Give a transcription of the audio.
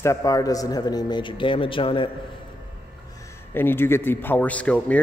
Step bar doesn't have any major damage on it. And you do get the Powerscope mirror.